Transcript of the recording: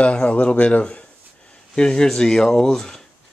A little bit of, here's the old.